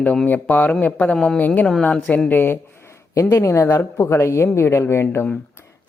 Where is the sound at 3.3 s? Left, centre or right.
Left.